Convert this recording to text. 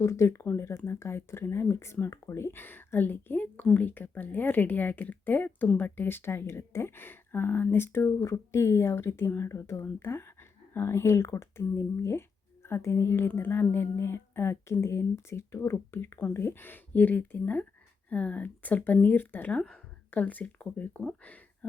ತುರಿದಿಟ್ಕೊಂಡಿರೋದನ್ನ ಕಾಯಿ ತುರಿನ ಮಿಕ್ಸ್ ಮಾಡ್ಕೊಳ್ಳಿ. ಅಲ್ಲಿಗೆ ಕುಂಬಳಕಾಯಿ ಪಲ್ಯ ರೆಡಿಯಾಗಿರುತ್ತೆ, ತುಂಬ ಟೇಸ್ಟಾಗಿರುತ್ತೆ. ನೆಕ್ಸ್ಟು ರೊಟ್ಟಿ ಯಾವ ರೀತಿ ಮಾಡೋದು ಅಂತ ಹೇಳ್ಕೊಡ್ತೀನಿ ನಿಮಗೆ. ಅದೇನು ಹೇಳಿದ್ನಲ್ಲ, ನೆನ್ನೆ ಅಕ್ಕಿಂದ ನೆನೆಸಿಟ್ಟು ರುಬ್ಬಿ ಇಟ್ಕೊಂಡು ಈ ರೀತಿನ ಸ್ವಲ್ಪ ನೀರು ಥರ ಕಲಸಿಟ್ಕೋಬೇಕು.